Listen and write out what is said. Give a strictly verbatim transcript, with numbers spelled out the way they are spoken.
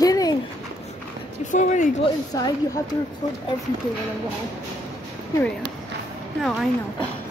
Kidding. Before we go inside, you have to record everything when I'm wrong. Here we are. No, I know.